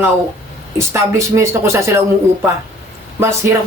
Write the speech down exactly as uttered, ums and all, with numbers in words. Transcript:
establishments na kung saan sila umuupa. Mas hirap.